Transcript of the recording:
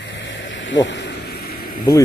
Ну, близько.